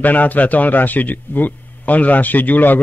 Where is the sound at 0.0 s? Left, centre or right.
Left.